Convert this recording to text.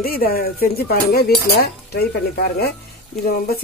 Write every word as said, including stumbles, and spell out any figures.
இதை செஞ்சு பாருங்க, வீட்டில் ட்ரை பண்ணி பாருங்க. இது ரொம்ப.